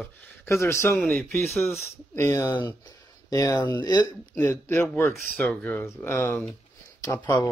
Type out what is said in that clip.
Because there's so many pieces, and it works so good. I'll probably